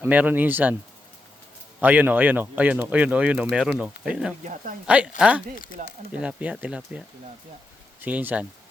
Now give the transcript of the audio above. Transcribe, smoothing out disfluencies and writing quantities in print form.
Meron, insan. Ayun oh, ayun oh, ayun oh, ayun oh, ayun oh, meron oh. Ayun oh. Yata. Ay, ah? Hindi, ano ba? Tilapia, tilapia. Tilapia. Sige, insan.